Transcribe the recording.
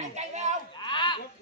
Cây phải không?